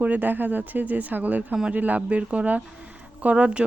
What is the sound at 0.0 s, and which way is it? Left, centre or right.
A woman's voice, right.